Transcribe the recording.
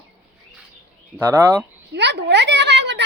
দাঁড়াও। কিবা ধরেছে দেখো একবার।